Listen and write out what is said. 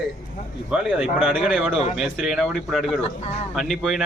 ఇవ్వాలి కదా. ఇప్పుడు అడగడు ఎవడు, మేస్త్రి అయినా కూడా ఇప్పుడు అడగడు. అన్ని పోయినా.